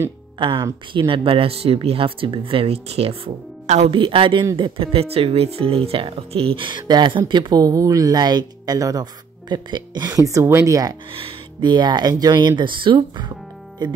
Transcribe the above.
Peanut butter soup, you have to be very careful. I'll be adding the pepper to it later, okay? There are some people who like a lot of pepper. So when they are enjoying the soup,